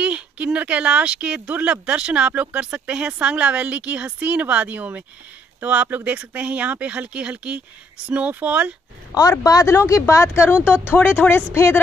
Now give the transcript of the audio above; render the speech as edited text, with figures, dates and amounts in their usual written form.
किन्नर कैलाश के दुर्लभ दर्शन आप लोग कर सकते हैं सांगला वैली की हसीन वादियों में। तो आप लोग देख सकते हैं यहाँ पे हल्की हल्की स्नोफॉल। और बादलों की बात करूं तो थोड़े थोड़े सफ़ेद।